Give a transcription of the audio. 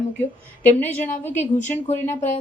મૂક્યો. તેમણે જણાવ્યું કે ઘૂસણખોરીના પ્રયાસ.